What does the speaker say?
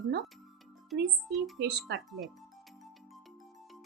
Crispy fish cutlet.